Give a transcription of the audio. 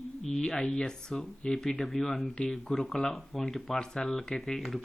EIS, APW వంటి గురుకుల వంటి పాఠశాలలకైతే.